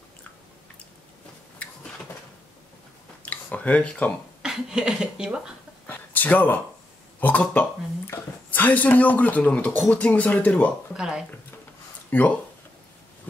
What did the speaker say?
あ、平気かも。今？違うわ。分かった。最初にヨーグルト飲むとコーティングされてるわ。辛い？いや。